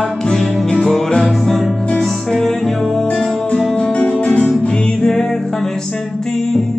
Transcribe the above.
Aquí en mi corazón, Señor, y déjame sentir.